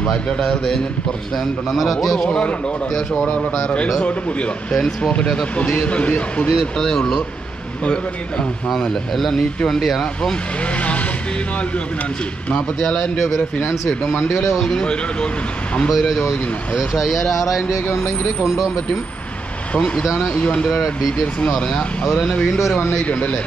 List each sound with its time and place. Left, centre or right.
0.0 s speech: left
0.4 s speech: centre
2.2 s speech: left
3.6 s speech: left
4.7 s speech: centre
6.5 s speech: centre
8.6 s speech: centre
10.6 s speech: left
12.8 s speech: centre
14.6 s speech: centre
15.9 s speech: centre
19.7 s speech: left
20.6 s speech: centre; by 23.4 s left